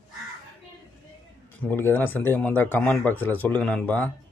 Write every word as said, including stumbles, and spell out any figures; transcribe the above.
உங்களுக்கு எதனா சந்தேகமாக இருந்தால் கமெண்ட் பாக்ஸில் சொல்லுங்கள் நண்பா.